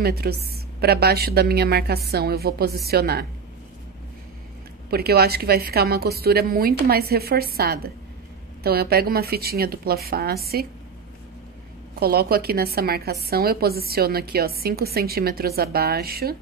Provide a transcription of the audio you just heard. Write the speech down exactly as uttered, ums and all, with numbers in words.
Para baixo da minha marcação eu vou posicionar, porque eu acho que vai ficar uma costura muito mais reforçada. Então, eu pego uma fitinha dupla face, coloco aqui nessa marcação, eu posiciono aqui, ó, cinco centímetros abaixo.